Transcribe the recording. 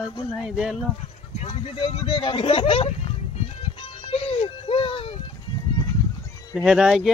बुलाई देलो। हेराई।